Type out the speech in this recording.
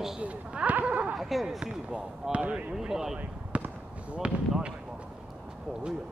I can't even see the ball. We need like the world's nice ball. For real.